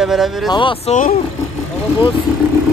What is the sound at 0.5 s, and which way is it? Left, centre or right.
Speech, centre.